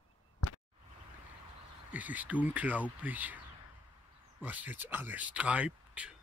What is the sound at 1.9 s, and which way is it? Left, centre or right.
Speech, centre.